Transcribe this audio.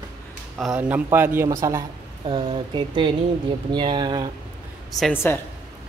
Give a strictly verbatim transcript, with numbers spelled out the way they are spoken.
Uh, nampak dia masalah uh, kereta ni, dia punya sensor.